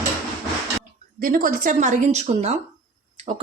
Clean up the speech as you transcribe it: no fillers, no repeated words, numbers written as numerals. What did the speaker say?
దీన్ని కొద్దిసేపు మరిగించుకుందాం. ఒక